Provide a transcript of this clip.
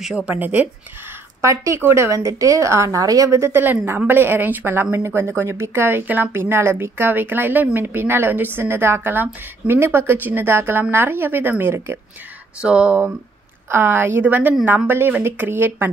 Show பண்ணுது. பட்டி கூட வந்துட்டு நிறைய விதத்தில் நம்மளே அரேஞ்ச் பண்ணலாம். முன்னுக்கு வந்து கொஞ்சம் பிக்காக வைக்கலாம், பின்னால் பிக்காக வைக்கலாம், இல்லை பின்னால் வந்து சின்னதாக்கலாம், முன்னு பக்கம் சின்னதாக்கலாம், நிறைய விதம் இருக்குது. ஸோ இது வந்து நம்மளே வந்து க்ரியேட் பண்ணுற.